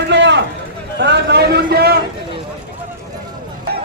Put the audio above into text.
साहेब, नाव लिहून घ्या.